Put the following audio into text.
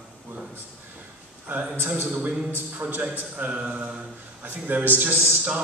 works. In terms of the wind project, I think there is just